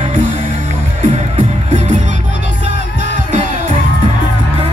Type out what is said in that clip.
Y todo el mundo saltando.